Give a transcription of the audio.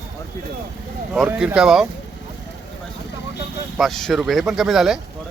Orchid काय भाव? 500 रुपये. हे पण कमी झाले.